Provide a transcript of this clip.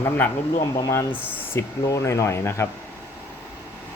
น้ำหนักรวมๆประมาณ 10 โลหน่อยๆนะครับ